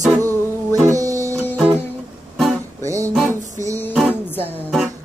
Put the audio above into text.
Away when you feel down.